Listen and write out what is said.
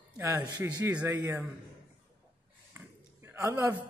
She's a. I've